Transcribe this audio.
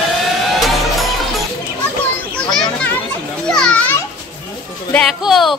দেখো।